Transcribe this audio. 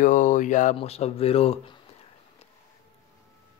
या मुसव्विरो।